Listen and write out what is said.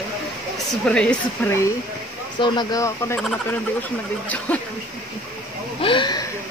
Spray, spray. So, nagawa ko na yung una pero hindi ko siya na-video.